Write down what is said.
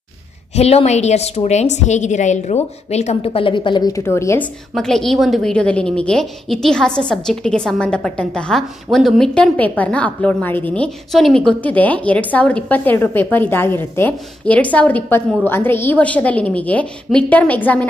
Hello my dear students, ಹೇಗಿದ್ದೀರಾ ಎಲ್ಲರೂ? Welcome to Pallavi Pallavi tutorials. ಮಕ್ಕಳೇ, ಈ ಒಂದು ವಿಡಿಯೋದಲ್ಲಿ ನಿಮಗೆ ಇತಿಹಾಸ ಸಬ್ಜೆಕ್ಟಿಗೆ ಸಂಬಂಧಪಟ್ಟಂತಹ ಒಂದು ಮಿಡ್ ಟರ್ಮ್ ಪೇಪರ್ನ ಅಪ್ಲೋಡ್ ಮಾಡಿದ್ದೀನಿ. ಸೊ ನಿಮಗೆ ಗೊತ್ತಿದೆ, 2022 ಪೇಪರ್ ಇದಾಗಿರುತ್ತೆ. 2023 ಅಂದರೆ ಈ ವರ್ಷದಲ್ಲಿ ನಿಮಗೆ ಮಿಡ್ ಟರ್ಮ್ ಎಕ್ಸಾಮಿನ.